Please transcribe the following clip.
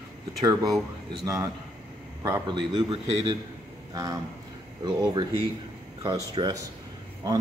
The turbo is not properly lubricated. It'll overheat, cause stress on